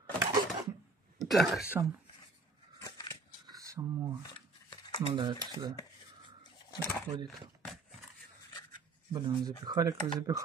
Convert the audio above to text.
Так, само. Ну да, это сюда отходит. Блин, запихали как запихали.